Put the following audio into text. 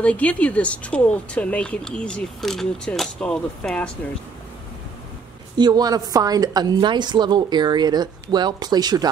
They give you this tool to make it easy for you to install the fasteners. You want to find a nice level area to, well, place your